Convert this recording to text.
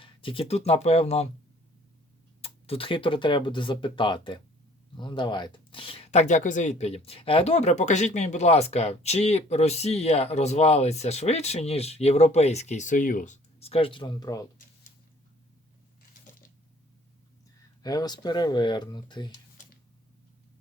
Тільки тут, напевно, тут хитро треба буде запитати. Ну, давайте. Так, дякую за відповіді. Добре, покажіть мені, будь ласка, чи Росія розвалиться швидше, ніж Європейський Союз? Скажіть вам правду. Евос перевернутий.